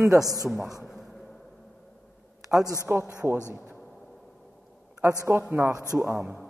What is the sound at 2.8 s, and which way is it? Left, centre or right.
Speech, right.